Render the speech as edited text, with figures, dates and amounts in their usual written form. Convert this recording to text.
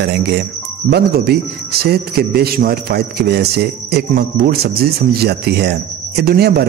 करेंगे। बंद गोभी सेहत के बेशुमार फ़ायदे की वजह से एक मकबूल सब्ज़ी समझी जाती है। ये दुनिया भर।